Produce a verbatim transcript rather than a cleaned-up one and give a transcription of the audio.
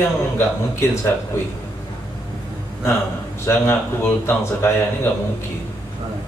Yang nggak mungkin saya akui. Nah, saya ngaku berutang sekaya ini nggak mungkin.